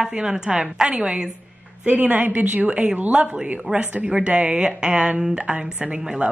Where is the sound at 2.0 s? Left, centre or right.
Right.